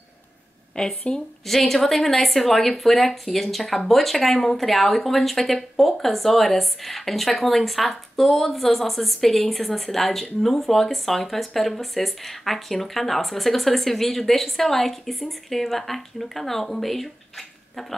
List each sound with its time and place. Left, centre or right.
0.7 s speech: centre
1.4 s speech: centre